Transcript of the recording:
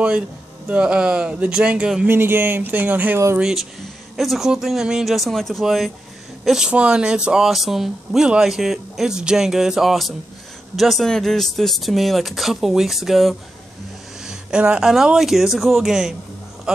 The Jenga minigame thing on Halo Reach. It's a cool thing that me and Justin like to play. It's fun. It's awesome. We like it. It's Jenga. It's awesome. Justin introduced this to me like a couple weeks ago, and I like it. It's a cool game.